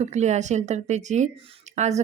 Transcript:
चुकली असेल तर त्याची आज.